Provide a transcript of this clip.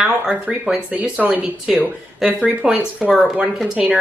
Now are 3 points. They used to only be 2. They're 3 points for one container.